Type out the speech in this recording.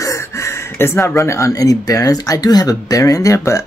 It's not running on any bearings. I do have a bearing in there, but